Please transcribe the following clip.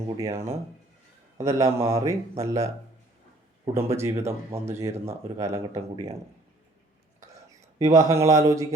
കൂടിയാണ്. അതെല്ലാം മാറി നല്ല കുടുംബജീവിതം വന്നു ചേരുന്ന ഒരു കാലഘട്ടം കൂടിയാണ്. വിവാഹങ്ങൾ ആലോചിക്കുന്ന.